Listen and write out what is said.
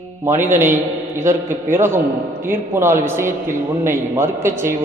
மனிதனே, இதற்கு பிறகும் தீர்ப்பு நாள் விஷயத்தில் உன்னை மறுக்கச் செய்வது.